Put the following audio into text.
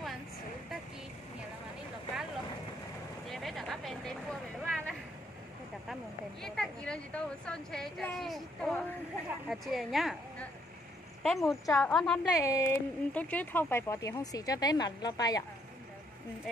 À chị nhá. Bé một chờ on thăm lại tôi chứ thâu phải bỏ tiền không xỉ cho bé mà lo bay ạ.